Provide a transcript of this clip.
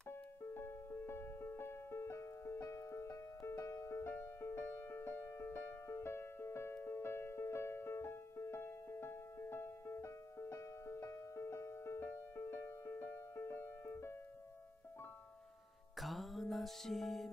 悲しみ。